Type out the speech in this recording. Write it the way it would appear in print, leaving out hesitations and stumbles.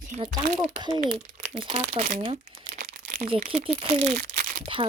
제가 짱구 클립을 사왔거든요. 이제 키티 클립 다.